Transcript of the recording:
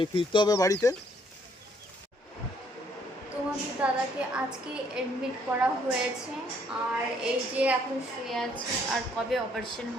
ফিরতে হবে বাড়িতে। তোমাদের দাদাকে আজকে অ্যাডমিট করা হয়েছে, আর এই যে এখন শুয়ে আছে, আর কবে অপারেশন।